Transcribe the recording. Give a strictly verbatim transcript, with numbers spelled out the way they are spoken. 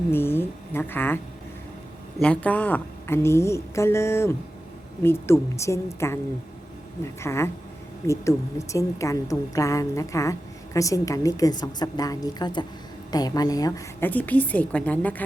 นี้นะคะ แล้วก็อันนี้ก็เริ่ม มีตุ่มเช่นกัน นะคะ มีตุ่มเช่นกันตรงกลางนะคะ ก็เช่นกันไม่เกินสองสัปดาห์นี้ก็จะแตกมาแล้ว และที่พิเศษกว่านั้นนะคะ